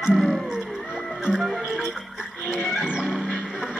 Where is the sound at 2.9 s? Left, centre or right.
Centre.